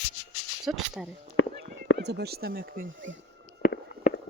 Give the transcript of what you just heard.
Co cztery? Zobacz tam, jak pięknie.